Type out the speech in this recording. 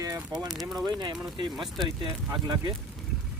પવન જેમણો હોય ને એમણોથી મસ્ત રીતે આગ લાગે.